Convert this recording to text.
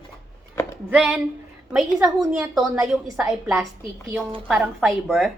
Then, may isa ho niya to na yung isa ay plastic, yung parang fiber.